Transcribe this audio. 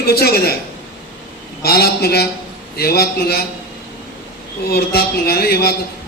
వచ్చావు కదా, బాలాత్మగా, యువాత్మగా, వృద్ధాత్మగా, యువాత్మ.